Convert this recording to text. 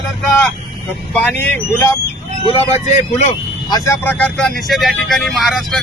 कलरचा पाणी, गुलाबाचे फुलं अशा प्रकारचा निषेध या ठिकाणी महाराष्ट्र.